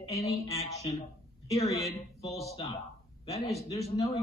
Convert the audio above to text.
Any action, period, full stop. That is, there's no